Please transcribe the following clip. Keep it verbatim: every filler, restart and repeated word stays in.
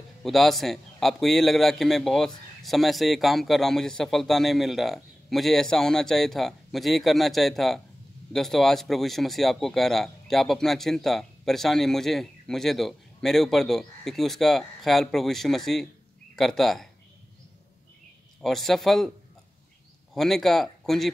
उदास हैं, आपको ये लग रहा है कि मैं बहुत समय से ये काम कर रहा हूँ, मुझे सफलता नहीं मिल रहा है, मुझे ऐसा होना चाहिए था, मुझे ये करना चाहिए था। दोस्तों, आज प्रभु यीशु मसीह आपको कह रहा है कि आप अपना चिंता परेशानी मुझे मुझे दो, मेरे ऊपर दो, क्योंकि उसका ख्याल प्रभु यीशु मसीह करता है। और सफल होने का कुंजी।